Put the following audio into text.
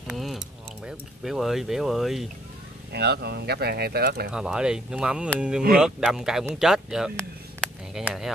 Ừ, ngon béo, béo ơi, béo ơi. Ăn ớt không, gấp ra hai trái ớt nè. Thôi bỏ đi, nước mắm, nước ớt đâm cay muốn chết. Giờ. Nè cả nhà thấy.